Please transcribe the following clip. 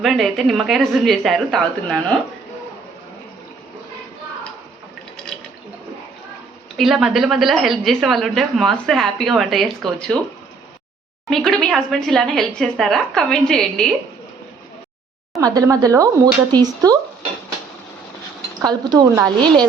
Husband అయితే నిమ్మకాయ రసం చేశారు, తాగుతున్నాను. ఇలా మధ్యలో మధ్యలో హెల్ప్ చేసే వాళ్ళు ఉంటే మస్తు హ్యాపీగా వంట చేసుకోవచ్చు. మీకు కూడా మీ హస్బెండ్స్ ఇలానే హెల్ప్ చేస్తారా? కమెంట్ చేయండి. మధ్యలో మధ్యలో మూత తీస్తూ కలుపుతూ ఉండాలి.